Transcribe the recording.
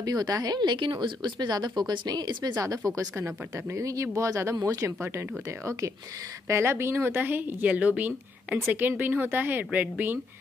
भी होता है, लेकिन उस पर ज़्यादा फोकस नहीं, इस पर ज़्यादा फोकस करना पड़ता है अपने, क्योंकि ये बहुत ज़्यादा मोस्ट इंपॉर्टेंट होते हैं। ओके, पहला बीन होता है yellow bean and second bean होता है रेड बीन।